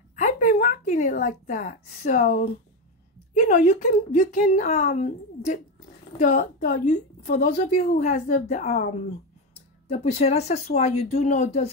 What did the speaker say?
I've been rocking it like that. So, you know, you can for those of you who has the Pulsera Accessoire, you do know